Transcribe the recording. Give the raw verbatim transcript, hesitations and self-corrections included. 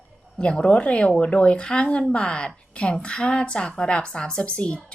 อย่างรวดเร็ว โดยค่าเงินบาทแข็งค่าจากระดับ สามสิบสี่